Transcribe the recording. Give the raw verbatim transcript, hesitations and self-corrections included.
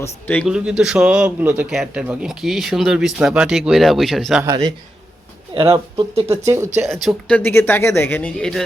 তো এগুলো কিন্তু সবগুলো তো ক্যাট ট্যাট বাকি। কি সুন্দর বিছনা পাটি কইরা বসে রয়েছে। আহারে, এরা প্রত্যেকটা চোখটার দিকে তাকে দেখেন, এটা।